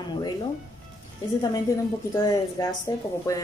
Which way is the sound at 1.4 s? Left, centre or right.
Centre.